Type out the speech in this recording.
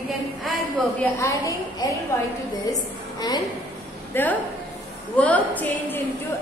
Can add verb. We are adding ly to this and the verb change into